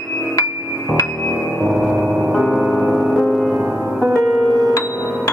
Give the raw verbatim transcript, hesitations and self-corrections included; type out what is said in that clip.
(no speech)